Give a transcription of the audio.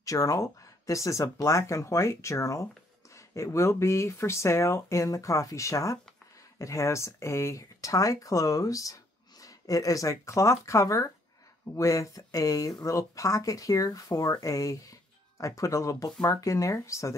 Journal. This is a black and white journal. It will be for sale in the coffee shop. It has a tie close. It is a cloth cover with a little pocket here for I put a little bookmark in there so that